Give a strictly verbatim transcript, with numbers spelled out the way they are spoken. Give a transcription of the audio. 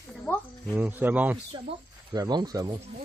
뭐? 응, c'est bon. C'est bon? C'est bon, c'est bon.